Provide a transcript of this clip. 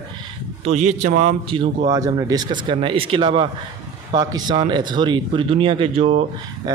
तो ये तमाम चीज़ों को आज हमने डिस्कस करना है। इसके अलावा पाकिस्तान, सॉरी, पूरी दुनिया के जो।